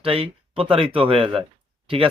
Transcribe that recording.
প্রতারিত হয়ে যায়, ঠিক আছে।